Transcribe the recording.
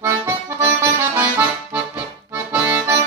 (no speech)